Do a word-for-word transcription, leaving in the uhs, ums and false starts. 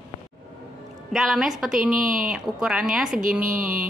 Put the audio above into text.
Dalamnya seperti ini, ukurannya segini.